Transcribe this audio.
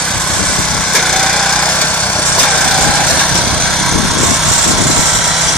(no speech)